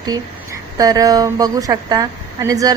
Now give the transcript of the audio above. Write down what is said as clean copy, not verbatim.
तर बघू शकता. आणि जर